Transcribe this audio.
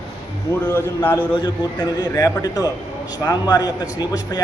3 రోజులు 4 రోజులు పూర్తయినది. రేపటితో స్వామివారి యొక్క శ్రీపుష్ప.